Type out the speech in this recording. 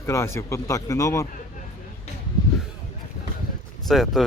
Красів, контактний номер. Це.